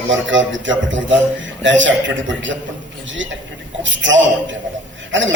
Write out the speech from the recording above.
करमरकर, विद्या पटवर्धन यांची ॲक्टिव्हिटी बघितल्यात, पण तुझी ॲक्टिव्हिटी खूप स्ट्रॉंग वाटते मला आणि.